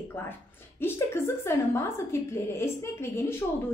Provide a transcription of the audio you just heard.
Var. İşte kızık zarının bazı tipleri esnek ve geniş olduğu